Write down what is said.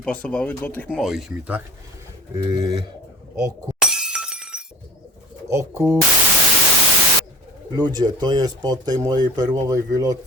Pasowały do tych moich mi, tak? O ku... Ludzie, to jest po tej mojej perłowej.